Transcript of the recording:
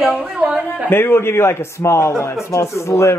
Maybe we'll give you like a small one, small sliver.